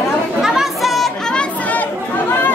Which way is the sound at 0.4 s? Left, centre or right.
Centre.